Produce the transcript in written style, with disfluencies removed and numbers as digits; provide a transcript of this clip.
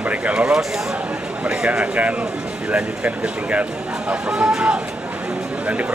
Mereka lolos, mereka akan dilanjutkan ke tingkat provinsi. Dan di